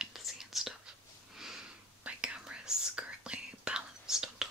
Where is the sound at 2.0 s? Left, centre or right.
Centre.